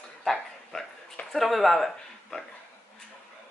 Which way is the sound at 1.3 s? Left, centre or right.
Centre.